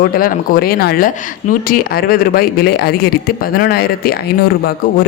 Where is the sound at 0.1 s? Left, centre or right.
Left.